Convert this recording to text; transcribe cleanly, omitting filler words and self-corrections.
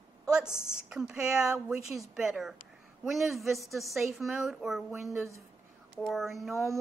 Let's compare which is better, Windows Vista Safe Mode or Windows or normal.